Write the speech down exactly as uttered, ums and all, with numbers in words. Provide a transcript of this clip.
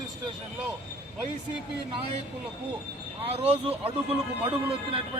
స్టేషన్లో వైసీపీ నాయకులకు ఆ రోజు అడుగులకు మడుగులు వచ్చినటువంటి.